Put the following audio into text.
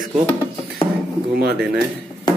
इसको घुमा देना है।